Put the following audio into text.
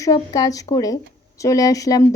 সব কাজ করে চলে আসলাম।